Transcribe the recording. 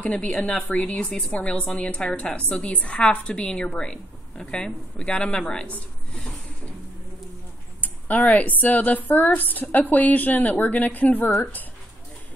Going to be enough for you to use these formulas on the entire test. So these have to be in your brain, okay? We got them memorized. All right, so the first equation that we're going to convert